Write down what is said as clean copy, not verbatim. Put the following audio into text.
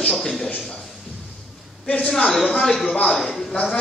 Ciò che mi piace fare. Personale, locale e globale. La